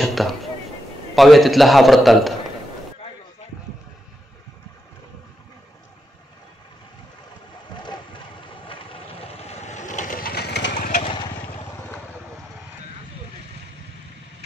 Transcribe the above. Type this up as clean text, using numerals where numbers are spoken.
शकता. पाहूया तिथला हा वृत्तांत.